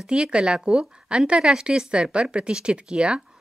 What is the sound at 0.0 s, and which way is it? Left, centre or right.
A woman's voice, centre.